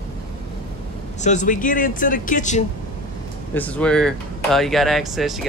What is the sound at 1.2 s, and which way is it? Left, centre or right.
Speech, centre.